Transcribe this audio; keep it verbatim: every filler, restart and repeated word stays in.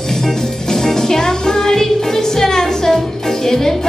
Cheamă ritmul să dansăm și rând.